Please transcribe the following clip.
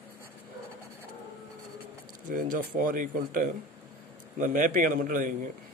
Range of R equal to இந்த mapping அதை மட்டும் எழுதிங்க.